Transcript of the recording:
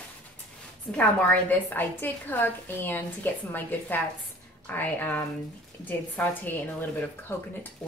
Some calamari, this I did cook, and to get some of my good fats, I did saute in a little bit of coconut